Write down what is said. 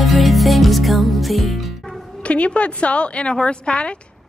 Everything's complete. Can you put salt in a horse paddock?